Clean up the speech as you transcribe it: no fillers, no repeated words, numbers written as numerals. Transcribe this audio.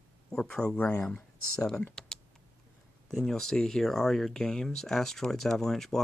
Or Program 7. Then you'll see here are your games: Asteroids, Avalanche,